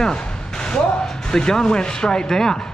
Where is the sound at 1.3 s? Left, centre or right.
Centre.